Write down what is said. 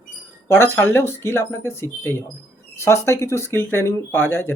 পড়া ছাড়লেও স্কিল আপনাকে শিখতেই হবে। সস্তায় কিছু স্কিল ট্রেনিং পাওয়া যায়।